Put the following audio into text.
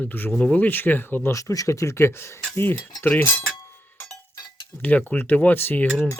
Не дуже воно величке, одна штучка тільки, і три для культивації ґрунту.